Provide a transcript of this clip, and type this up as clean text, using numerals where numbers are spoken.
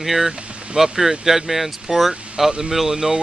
Here, I'm up here at Dead Man's Port, out in the middle of nowhere.